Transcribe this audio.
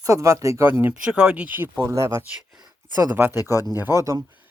Co 2 tygodnie przychodzić i podlewać co 2 tygodnie wodą.